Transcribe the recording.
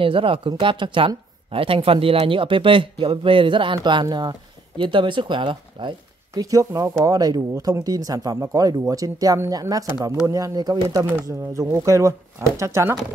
Rất là cứng cáp chắc chắn. Đấy, thành phần thì là nhựa PP, nhựa PP thì rất là an toàn, yên tâm với sức khỏe rồi. Đấy, kích thước nó có đầy đủ thông tin sản phẩm, nó có đầy đủ ở trên tem nhãn mác sản phẩm luôn nhá, nên các bạn yên tâm dùng ok luôn. Đấy, chắc chắn lắm.